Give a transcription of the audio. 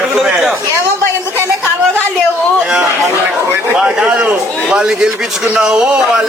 ఏమో ఎందుకైనా కాలువగా లేవు. కాదు, వాళ్ళని గెలిపించుకున్నావు. వాళ్ళు.